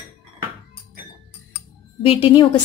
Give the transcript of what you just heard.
వీటిని ఒక